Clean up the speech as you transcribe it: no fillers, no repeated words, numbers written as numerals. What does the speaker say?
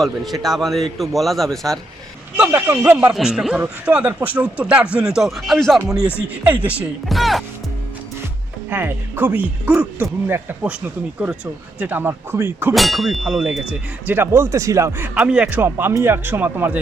বলবেন সেটা আমাদের একটু বলা যাবে স্যার? তোমরা কোন লম্বার প্রশ্ন করো, তোমাদের প্রশ্ন উত্তর দেওয়ার জন্য তো আমি জন্ম নিয়েছি এই দেশে। হ্যাঁ, খুবই গুরুত্বপূর্ণ একটা প্রশ্ন তুমি করেছো, যেটা আমার খুবই খুবই খুবই ভালো লেগেছে। যেটা বলতেছিলাম, আমি এক সময় তোমার যে